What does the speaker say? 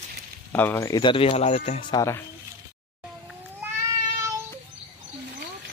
अब इधर भी हिला देते हैं सारा।